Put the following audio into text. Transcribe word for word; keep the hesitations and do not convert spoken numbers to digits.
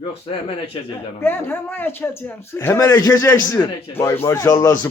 Yoksa hemen ekecek yanımda. Ben hemen ekeceğim. Su Hemen ekeceksin. Hemen ekeceğim. Vay maşallah.